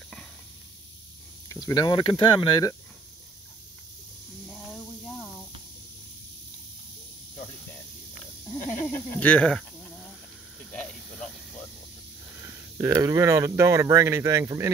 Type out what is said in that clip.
Because we don't want to contaminate it. No, we don't. It's already nasty enough. Yeah. Today with all the flood water. Yeah, we don't want to bring anything from any.